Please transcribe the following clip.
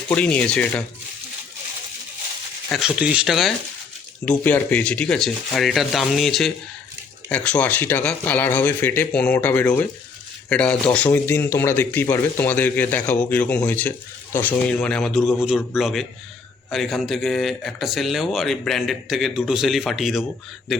করেই নিয়েছে এটা। 130 টাকায় দু পেয়ার পেয়েছি, ঠিক আছে। আর এটার দাম নিয়েছে 180 টাকা। কালার হবে ফেটে 15টা বেরোবে। এটা দশমীর দিন তোমরা দেখতেই পারবে, তোমাদেরকে দেখাবো কীরকম হয়েছে দশমীর, মানে আমার দুর্গাপুজোর ব্লগে। আর এখান থেকে একটা সেল নেবো, আর এই ব্র্যান্ডেড থেকে দুটো সেলই ফাটিয়ে দেবো।